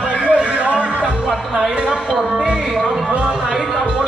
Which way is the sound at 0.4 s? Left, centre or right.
Right.